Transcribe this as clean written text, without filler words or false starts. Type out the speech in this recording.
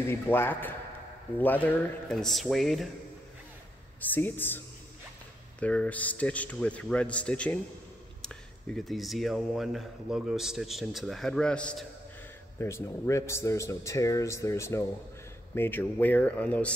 The black leather and suede seats. They're stitched with red stitching. You get the ZL1 logo stitched into the headrest. There's no rips, there's no tears, there's no major wear on those